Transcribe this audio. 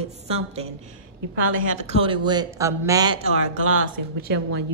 Something. You probably have to coat it with a matte or a gloss, whichever one you.